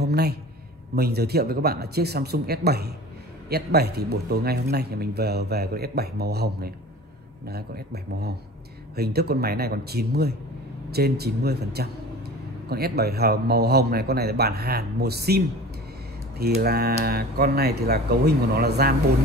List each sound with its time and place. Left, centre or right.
0.0 s a man's voice: right